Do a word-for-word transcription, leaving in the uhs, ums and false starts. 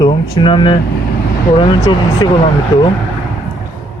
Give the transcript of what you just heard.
Tohum. Çimlenme oranı çok yüksek olan bir tohum.